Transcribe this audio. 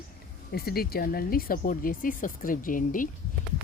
SD ఛానల్ని support చేసి subscribe చేయండి.